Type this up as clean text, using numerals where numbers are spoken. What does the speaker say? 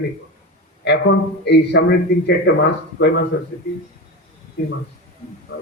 এখন এই সামনের 3-4টা মাস, কয় মাস আছে? 3 মাস।